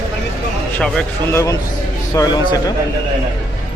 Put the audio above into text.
সাবেক সুন্দরবন 6 লঞ্চ এটা।